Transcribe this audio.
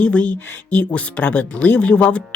І усправедливлював.